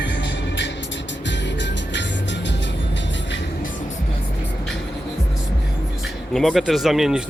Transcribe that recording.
No mogę też zamienić.